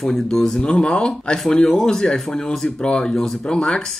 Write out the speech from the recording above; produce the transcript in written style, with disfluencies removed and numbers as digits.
iPhone 12 normal, iPhone 11, iPhone 11 Pro e 11 Pro Max.